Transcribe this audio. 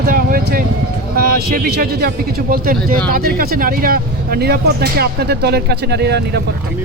দেওয়া হয়েছে, সে বিষয়ে যদি আপনি কিছু বলতেন যে তাদের কাছে নারীরা নিরাপদ নাকি আপনাদের দলের কাছে নারীরা নিরাপদ?